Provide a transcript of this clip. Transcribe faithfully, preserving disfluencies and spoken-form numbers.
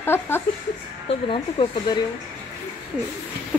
Кто бы нам такое подарил?